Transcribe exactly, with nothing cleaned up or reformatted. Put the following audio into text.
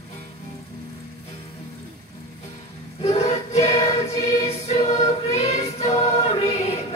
Jisu Kristo.